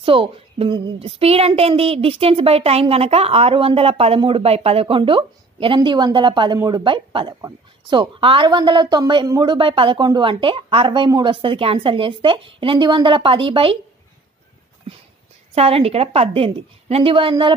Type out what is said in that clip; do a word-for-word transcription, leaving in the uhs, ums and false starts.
So speed అంటే ఏంది? Distance by time కనుక ఆరు వందల పదమూడు బై పదకొండు, ఎనిమిది వందల పదమూడు బై పదకొండు. సో ఆరు వందల తొంభై మూడు బై పదకొండు అంటే అరవై మూడు వస్తుంది క్యాన్సిల్ చేస్తే. ఎనిమిది వందల పది బై సరే అండి ఇక్కడ పద్దెనిమిది, ఎనిమిది వందల.